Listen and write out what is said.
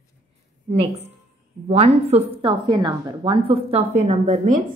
Next, 1/5 of a number. 1/5 of a number means